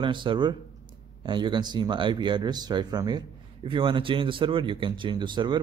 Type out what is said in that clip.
Server, and you can see my IP address right from here. If you want to change the server, you can change the server.